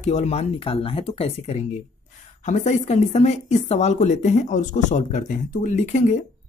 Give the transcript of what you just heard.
केवल मान निकालना है तो कैसे करेंगे। हमेशा इस कंडीशन में इस सवाल को लेते हैं और उसको सॉल्व करते हैं। तो लिखेंगे।